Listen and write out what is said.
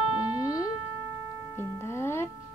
Pintar.